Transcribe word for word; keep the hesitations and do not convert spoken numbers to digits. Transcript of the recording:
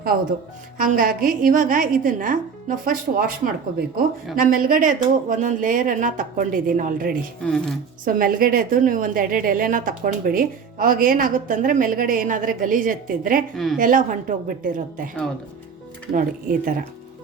ಹೌದು, ಹಾಗಾಗಿ ಇವಾಗ ಇದನ್ನು ನಾವು ಫಸ್ಟ್ ವಾಶ್ ಮಾಡ್ಕೋಬೇಕು. ನಾ ಮೇಲ್ಗಡೆದು ಒಂದೊಂದು ಲೇಯರನ್ನು ತಕ್ಕೊಂಡಿದ್ದೀನಿ ಆಲ್ರೆಡಿ. ಹ್ಮ್ ಹ್ಮ್ ಸೊ ಮೇಲ್ಗಡೆದು ನೀವು ಒಂದು ಎರಡೆರಡು ಎಲೆನ ತಕ್ಕೊಂಡ್ಬಿಡಿ. ಅವಾಗ ಏನಾಗುತ್ತಂದ್ರೆ, ಮೇಲ್ಗಡೆ ಏನಾದರೆ ಗಲೀಜು ಎತ್ತಿದ್ರೆ ಎಲ್ಲ ಹೊಂಟೋಗ್ಬಿಟ್ಟಿರುತ್ತೆ. ಹೌದು. ನೋಡಿ, ಈ ಥರ.